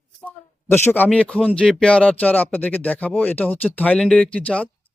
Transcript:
দর্শক, আমি এখন যে পেয়ারার চারা আপনাদেরকে দেখাবো এটা হচ্ছে থাইল্যান্ডের একটি জাত।